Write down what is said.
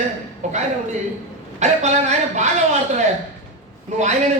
ఒక ఆయన ఉండి, అరే పలానా ఆయన బాగా వాడతాడే, నువ్వు ఆయననే.